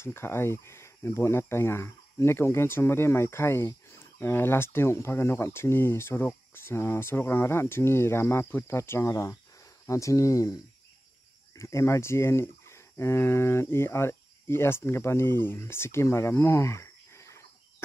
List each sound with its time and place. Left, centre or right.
0.0 s speech: left